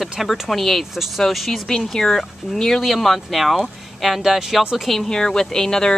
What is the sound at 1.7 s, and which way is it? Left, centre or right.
Speech, centre.